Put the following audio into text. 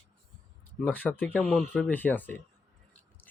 নকশার থেকে মন্ত্র বেশি আছে।